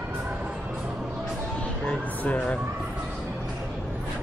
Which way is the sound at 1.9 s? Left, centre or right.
Centre.